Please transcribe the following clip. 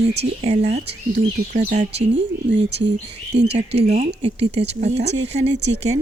নিয়েছি এলাচ, 2 টুকরা দারচিনি, নিয়েছি 3-4টি লং, একটি তেজপাতা। নিয়েছি এখানে চিকেন।